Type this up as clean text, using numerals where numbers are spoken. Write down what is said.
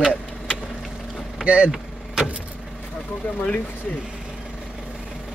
Get in. I've got to get my Lucas in.